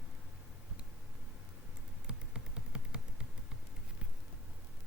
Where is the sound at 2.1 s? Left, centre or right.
Centre.